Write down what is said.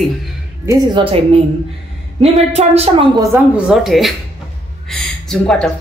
This is what I mean. Nimetoanisha manguo zangu zote. Zungu.